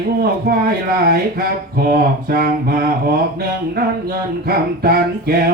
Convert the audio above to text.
งัวควายหลายครับคอก ช้างม้าออกเนืองนั้น เงินคำตันแก้